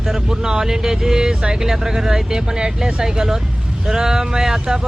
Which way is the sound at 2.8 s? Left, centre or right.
Centre.